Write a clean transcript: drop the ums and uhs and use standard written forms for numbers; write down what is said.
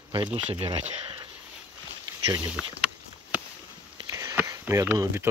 Пойду собирать что-нибудь. Ну, я думаю, бетон.